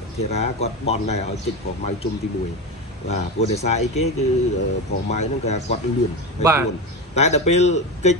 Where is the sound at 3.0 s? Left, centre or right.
Left.